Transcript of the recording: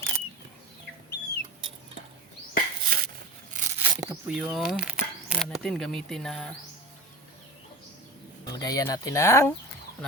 Ito po yung ano natin gamitin na lagayan natin ng.